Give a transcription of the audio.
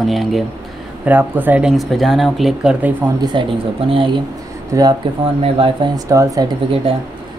आएंगे। फिर आपको सेटिंग्स पे जाना है और क्लिक करते ही फ़ोन की सेटिंग्स ओपन हो जाएगी। तो जो आपके फ़ोन में wifi install certificate है।